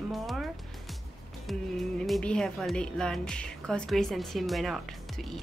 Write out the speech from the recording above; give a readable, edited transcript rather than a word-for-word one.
More. Maybe have a late lunch because Grace and Tim went out to eat.